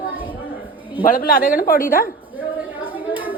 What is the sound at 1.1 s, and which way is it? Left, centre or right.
Speech, left.